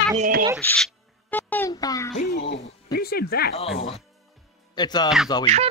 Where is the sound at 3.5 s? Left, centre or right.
Centre.